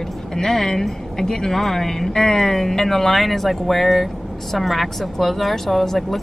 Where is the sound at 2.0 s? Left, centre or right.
Left.